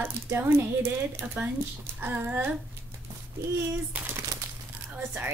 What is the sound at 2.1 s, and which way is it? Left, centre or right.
Speech, right.